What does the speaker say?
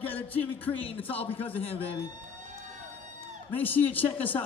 Together, Jimmy Crean. It's all because of him, baby. Make sure you check us out.